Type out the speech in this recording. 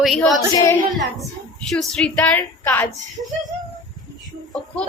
ওই হচ্ছে সুশ্রিতার কাজ। ও খুব।